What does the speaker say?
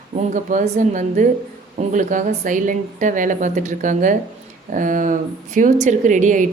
உங்கள் பர்சன் வந்து உங்களுக்காக சைலண்ட்டாக வேலை பார்த்துட்ருக்காங்க. ஃப்யூச்சருக்கு ரெடி ஆகிட்டு.